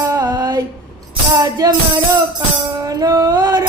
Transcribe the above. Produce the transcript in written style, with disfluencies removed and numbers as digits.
આજ મારો કાનો.